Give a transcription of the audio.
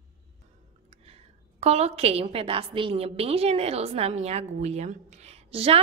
Coloquei um pedaço de linha bem generoso na minha agulha. Já